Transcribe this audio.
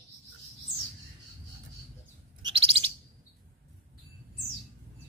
(no speech)